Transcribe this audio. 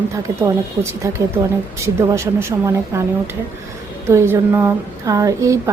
থাকে তো অনেক কচি থাকে, তো অনেক সিদ্ধ বসানোর সময় অনেক পানি ওঠে, তো এই জন্য। আর এই।